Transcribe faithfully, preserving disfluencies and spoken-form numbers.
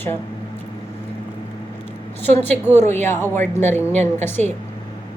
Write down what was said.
Siya. Soon siguro i-award na rin yan kasi.